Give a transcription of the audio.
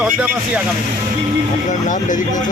হলদিয়াবাসী আগামী দিনে। আপনার নাম, ডেজিগনেশন?